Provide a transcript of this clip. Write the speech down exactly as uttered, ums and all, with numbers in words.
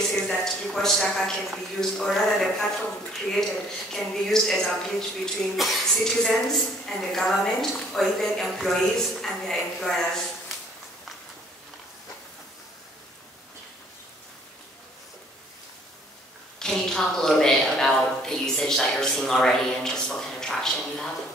That ReportTaker can be used, or rather the platform we created can be used as a bridge between citizens and the government, or even employees and their employers. Can you talk a little bit about the usage that you're seeing already and just what kind of traction you have?